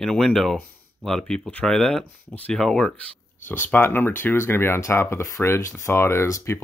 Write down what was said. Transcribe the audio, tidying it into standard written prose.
in a window. A lot of people try that. We'll see how it works. So spot number 2 is going to be on top of the fridge. The thought is people